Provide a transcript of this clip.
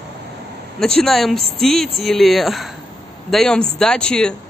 Начинаем мстить или даем сдачи.